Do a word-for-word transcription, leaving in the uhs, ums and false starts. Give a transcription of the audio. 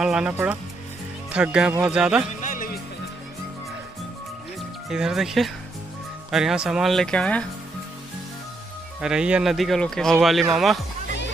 लाना पड़ा, थक गए बहुत ज़्यादा। इधर देखिए, और यहाँ सामान लेके आए हैं। और यही है नदी का लोकेशन। वाली मामा।